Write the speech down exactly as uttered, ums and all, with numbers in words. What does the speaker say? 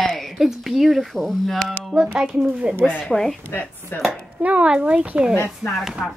It's beautiful. No. Look, I can move it way. This way. That's silly. No, I like it. And that's not a coffee.